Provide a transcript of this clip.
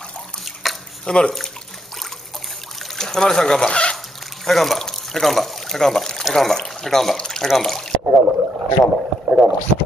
はい、丸。はい、丸さん頑張。はい、頑張。はい、頑張。はい、頑張。はい、頑張。はい、頑張。はい、頑張。はい、頑張。はい、頑張。はい、頑張。